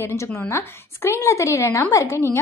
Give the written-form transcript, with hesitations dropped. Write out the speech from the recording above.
தெரிஞ்சுக்கணுன்னா ஸ்க்ரீனில் தெரியிற நம்பருக்கு நீங்கள்